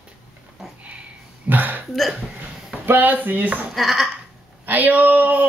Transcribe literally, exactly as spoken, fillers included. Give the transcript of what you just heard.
Basis. Ayo.